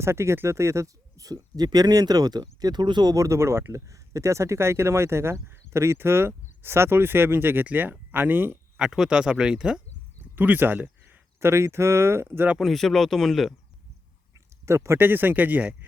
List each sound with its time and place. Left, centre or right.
0.0 s speech: right
3.2 s speech: right
8.8 s speech: centre
10.3 s speech: right
11.3 s speech: right
12.5 s speech: centre
14.3 s a sound: right
14.9 s speech: right